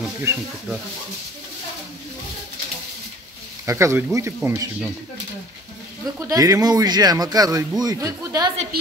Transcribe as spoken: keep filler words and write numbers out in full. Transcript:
Напишем как раз. Оказывать будете помощь ребенку? Вы куда? Или мы уезжаем, оказывать будете? Вы куда записываете?